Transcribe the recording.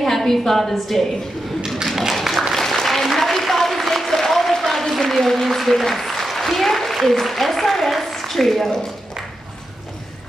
Happy Father's Day. And happy Father's Day to all the fathers in the audience with us. Here is SRS Trio.